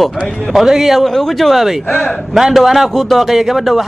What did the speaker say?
Odaygiyaa wuxuu ugu jawaabay, maandhow anaa kuu dooqaya gabadha.